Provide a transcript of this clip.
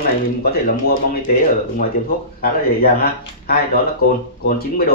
Này mình có thể là mua bông y tế ở ngoài tiệm thuốc khá là dễ dàng ha. Hai đó là cồn, cồn 90 độ.